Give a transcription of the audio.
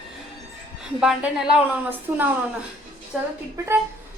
ಬಾಂಡೆನೆಲ್ಲ ಅವನವನ ವಸ್ತುನ ಅವನವನ ಜಾಗಕ್ಕೆ ಇಟ್ಬಿಟ್ರೆ.